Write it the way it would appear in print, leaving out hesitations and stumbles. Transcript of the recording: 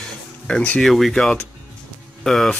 And here we got a